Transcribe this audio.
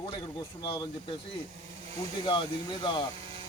కూడా ఇక్కడికి వస్తున్నారు అని చెప్పేసి పూర్తిగా దీని మీద.